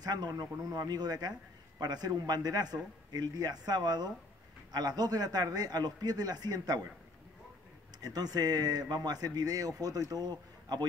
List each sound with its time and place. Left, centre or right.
0.0 s speech: right
8.0 s speech: right